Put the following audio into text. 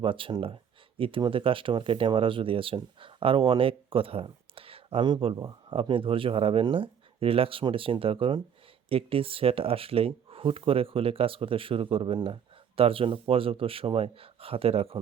পাচ্ছেন না। ইতিমধ্যে কাস্টমারকে ডেমারাজও দিয়েছেন, আরও অনেক কথা। আমি বলবো আপনি ধৈর্য হারাবেন না, রিল্যাক্স মোডে চিন্তা করুন। একটি সেট আসলেই হুট করে খুলে কাজ করতে শুরু করবেন না, তার জন্য পর্যাপ্ত সময় হাতে রাখুন।